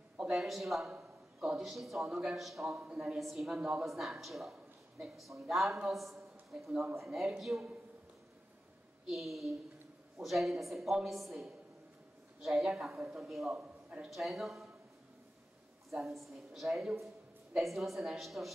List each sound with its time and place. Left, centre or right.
0.2 s a woman's voice: centre
0.9 s a sound: centre
1.6 s a woman's voice: centre
9.1 s a woman's voice: centre
13.0 s a man's voice: centre
14.1 s a woman's voice: centre
15.9 s a woman's voice: centre